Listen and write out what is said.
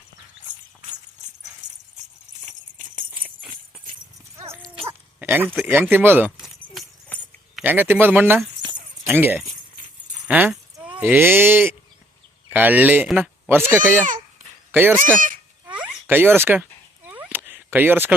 ಹೆಂಗ್ ಹೆಂಗ್ ತಿಂಬೋದು? ಹೆಂಗ ತಿಂಬೋದು ಮಣ್ಣ ಹಂಗೆ? ಹಾಂ, ಏ ಕಳ್ಳಿ, ಒರ್ಸ್ಕ ಕೈಯ, ಕೈ ಒರ್ಸ್ಕ, ಕೈ ಒರ್ಸ್ಕ, ಕೈ ಒರ್ಸ್ಕ.